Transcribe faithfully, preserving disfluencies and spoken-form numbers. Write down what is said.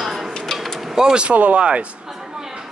What was full of lies?